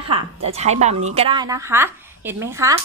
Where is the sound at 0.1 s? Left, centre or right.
Centre.